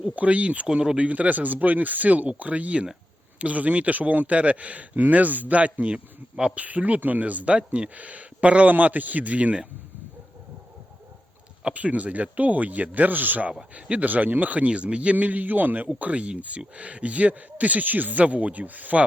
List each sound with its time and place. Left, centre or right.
0.0 s speech: right
11.7 s speech: right
13.7 s speech: right
15.1 s a man's voice: right
16.0 s speech: right